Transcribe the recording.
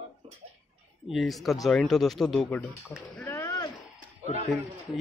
ये इसका जॉइंट है दोस्तों दो गर्डर का। और फिर।